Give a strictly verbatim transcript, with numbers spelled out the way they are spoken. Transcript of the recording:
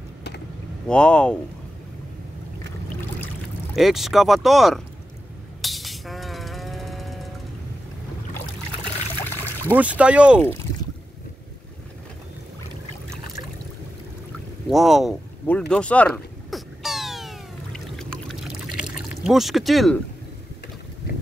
Wow. Ekskavator. Bus Tayo. Wow, bulldozer. Bus kecil.